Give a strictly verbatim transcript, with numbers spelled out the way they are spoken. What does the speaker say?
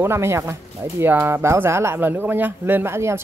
năm mươi hẹt này. Đấy thì à, báo giá lại một lần nữa các bác nhá. Lên mã cho em.